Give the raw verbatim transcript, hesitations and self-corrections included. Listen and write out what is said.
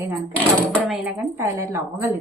కనుక ఎవరమైనా కానీ టైలర్లు అవ్వగలుగుతాం.